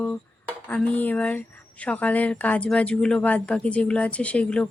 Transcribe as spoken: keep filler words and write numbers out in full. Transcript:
আমি এবার সকালের কাজ বাজগুলো বাদ বাকি যেগুলো আছে সেগুলো।